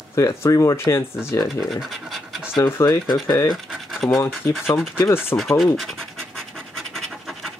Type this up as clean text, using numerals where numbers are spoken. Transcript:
So we got 3 more chances yet here. Snowflake, okay. Come on, give us some hope.